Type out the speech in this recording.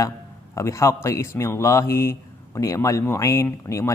Wa bihaqqi ismillahi wa ni'mal mu'in wa ni'mal.